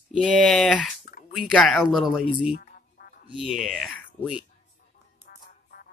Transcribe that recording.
Yeah, we got a little lazy. Yeah, we.